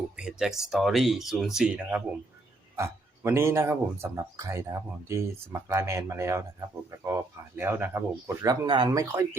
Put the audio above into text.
เพจ Jack Story 04 นะครับผม อ่ะวันนี้นะครับผมสำหรับใครนะครับผมที่สมัคร LINE MAN มาแล้วนะครับผมแล้วก็ผ่านแล้วนะครับผมกดรับงานไม่ค่อยติด